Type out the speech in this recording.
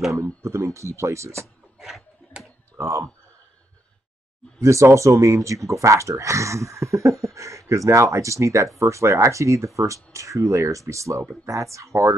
Them and put them in key places. This also means you can go faster because now I just need that first layer. I actually need the first two layers to be slow, but that's harder.